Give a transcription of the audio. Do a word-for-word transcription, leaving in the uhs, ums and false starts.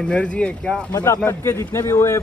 Energy है क्या, मतलब अब तक के जितने भी हुए।